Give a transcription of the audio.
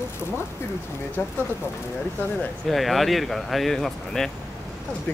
ちょっと待ってるうちに寝ちゃったとかもね、やりかねないです。いやいや、ありえるから、ありえますからね。多分。